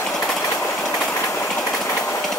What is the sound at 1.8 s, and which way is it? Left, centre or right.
Train, left.